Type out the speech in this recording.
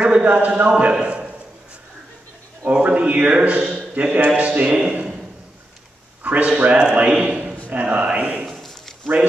Really got to know him. Over the years, Dick Eckstein, Chris Bradley, and I raised